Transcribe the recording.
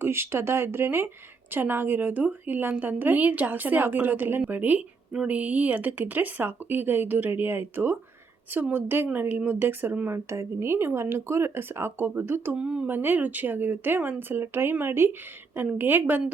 ಇಷ್ಟು ಹದ ಇದ್ರೇ ಚೆನ್ನಾಗಿರೋದು, ಇಲ್ಲಾಂತಂದರೆ ನೀರು ಜಾಸ್ತಿ ಚೆನ್ನಾಗಿರೋದಿಲ್ಲ. ಬೇಡಿ. ನೋಡಿ, ಈ ಅದಕ್ಕಿದ್ರೆ ಸಾಕು. ಈಗ ಇದು ರೆಡಿ ಆಯಿತು. ಸೊ ಮುದ್ದೆಗೆ ನಾನಿಲ್ಲಿ ಮುದ್ದೆಗೆ ಸರ್ವ್ ಮಾಡ್ತಾಯಿದ್ದೀನಿ. ನೀವು ಅನ್ನಕ್ಕೂ ಹಾಕ್ಕೋಬೋದು, ತುಂಬಾ ರುಚಿಯಾಗಿರುತ್ತೆ. ಒಂದು ಸಲ ಟ್ರೈ ಮಾಡಿ ನನಗೆ ಹೇಗೆ ಬಂತು.